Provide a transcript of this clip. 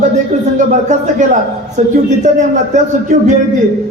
देखील संघ बरखास्त केला, सचिव तिथं नेमला, त्या सचिव फेरती.